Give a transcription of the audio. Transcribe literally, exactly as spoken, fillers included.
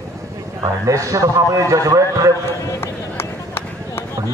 ନିଶ୍ଚିତ ଭାବେ ଜଜମେଣ୍ଟରେ।